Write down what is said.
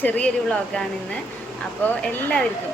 ചെറിയൊരു വ്ളോഗാണിന്ന്. അപ്പോൾ എല്ലാവർക്കും